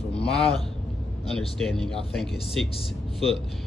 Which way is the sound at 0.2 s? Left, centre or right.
Centre.